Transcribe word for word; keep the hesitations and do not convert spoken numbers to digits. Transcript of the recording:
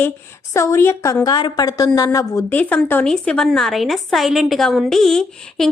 శౌర్య కంగారు పడుతుందన్న ఉద్దేశంతోనే శివన్నారాయణ సైలెంట్గా ఉండి.